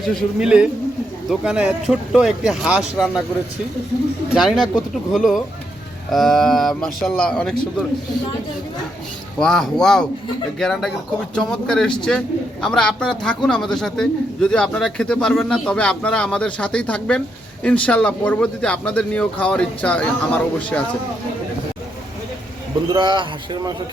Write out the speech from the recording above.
শ্বশুর মিলে দোকানে ছোট্ট একটি হাঁস রান্না করেছি, জানি না কতটুকু হলো। মাশাআল্লাহ অনেক সুন্দর। ওয়াহ ওয়াও, গ্যারানটা কিন্তু খুবই চমৎকার এসছে। আপনারা থাকুন আমাদের সাথে, যদি আপনারা খেতে পারবেন না তবে আপনারা আমাদের সাথেই থাকবেন ইনশাল্লাহ। পরবর্তীতে আপনাদের নিয়েও খাওয়ার ইচ্ছা আমার অবশ্যই আছে। বন্ধুরা, হাঁসের মাংস।